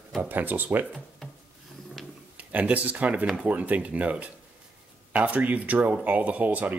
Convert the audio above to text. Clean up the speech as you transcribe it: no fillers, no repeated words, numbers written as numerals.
pencil width. And this is kind of an important thing to note. After you've drilled all the holes out of